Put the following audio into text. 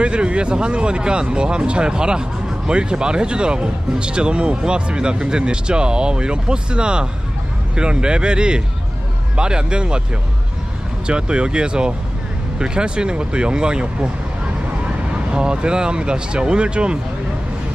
너희들을 위해서 하는 거니까 뭐 한번 잘 봐라 뭐 이렇게 말을 해주더라고. 진짜 너무 고맙습니다, 금세님. 진짜 뭐 이런 포스나 그런 레벨이 말이 안 되는 것 같아요. 제가 또 여기에서 그렇게 할 수 있는 것도 영광이었고, 아, 대단합니다 진짜. 오늘 좀.